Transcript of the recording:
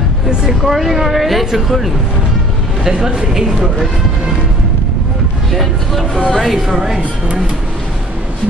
It's recording already? Yeah, it's recording. Let's go to the intro, right? Hooray, hooray, hooray.